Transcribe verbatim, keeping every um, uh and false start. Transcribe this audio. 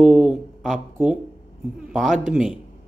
तो आपको बाद में।